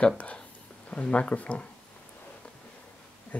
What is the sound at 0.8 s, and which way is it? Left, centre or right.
Speech, left.